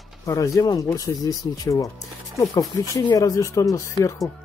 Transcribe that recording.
По разъемам больше здесь ничего. Кнопка включения разве что на сверху.